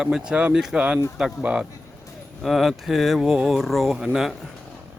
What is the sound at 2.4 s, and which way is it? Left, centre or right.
Speech, centre.